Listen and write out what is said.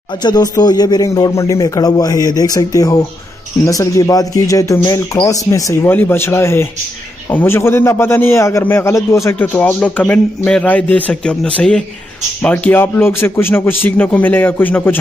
अच्छा दोस्तों, ये भी रिंग रोड मंडी में खड़ा हुआ है, ये देख सकते हो। नस्ल की बात की जाए तो मेल क्रॉस में सहीवाली बछड़ा है और मुझे खुद इतना पता नहीं है, अगर मैं गलत भी हो सकता हूँ तो आप लोग कमेंट में राय दे सकते हो अपना, सही है। बाकी आप लोग से कुछ ना कुछ सीखने को मिलेगा, कुछ ना कुछ।